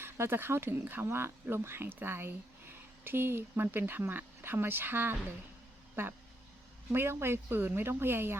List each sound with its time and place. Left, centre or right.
0.0 s speech: right